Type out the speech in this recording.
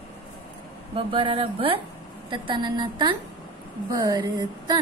बब्बर अरा बर, तत्ता नन्ना तन, बर्तन।